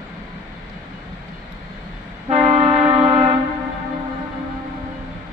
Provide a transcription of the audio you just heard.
(no speech)